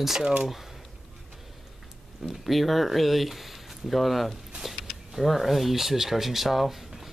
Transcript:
And so we weren't really used to his coaching style.